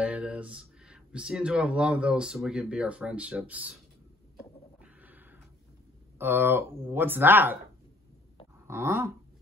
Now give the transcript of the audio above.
It is. We seem to have loved those so we can be our friendships. What's that? Huh?